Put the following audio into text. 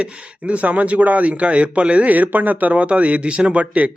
ఇందుకు సంబంధించి కూడా అది ఇంకా ఏర్పడలేదు. ఏర్పడిన తర్వాత అది ఏ దిశను బట్టి.